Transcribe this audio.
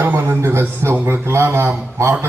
நின்று ரசித்த உங்களுக்கெல்லாம் நான் மாவட்ட.